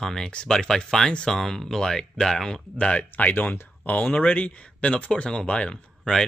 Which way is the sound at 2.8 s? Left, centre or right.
Left.